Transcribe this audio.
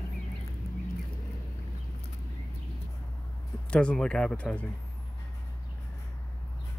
Doesn't look appetizing.